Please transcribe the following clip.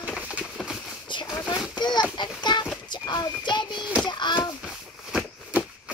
Chợ bán cướp, ăn cắp, chợ ôm, che đi, chợ ôm.